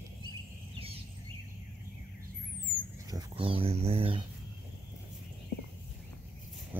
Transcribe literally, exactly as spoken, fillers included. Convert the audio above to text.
Stuff growing in there.